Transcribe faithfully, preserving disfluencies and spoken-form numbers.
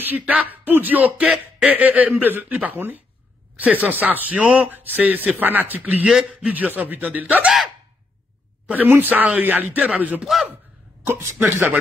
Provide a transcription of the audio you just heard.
Chita pou di ok, e, e, e, m'bezwen, li pa konnen. C'est sensation, c'est, c'est fanatique lié, li just envie d'entendre le tande. Parce que moun sa en réalité, il pas besoin de preuve. Nan qui ça?